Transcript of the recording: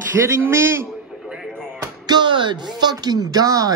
Kidding me? Good fucking God.